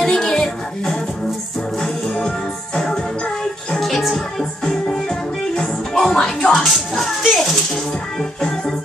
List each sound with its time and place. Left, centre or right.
0.0 s music: centre
3.7 s music: centre
6.6 s music: centre